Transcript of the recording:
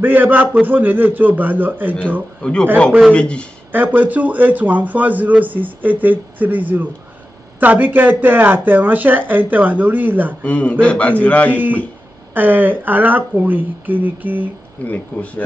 Bí ẹ bá pe fóònù eléyìí tí ò bá lọ, ẹ jọ̀ọ́, Ojú òpó ọ̀hún pé méjì. Ẹ pè 2814068830 tàbí kẹ́ ẹ tẹ àtẹ̀ránṣẹ́ ẹ̀ ń tẹ wà lórí ìlà pé kí Bẹ́ẹ̀ bá ti ni kí ráàyè pè. Arákùnrin kí ni kí Kí ni kò ṣe?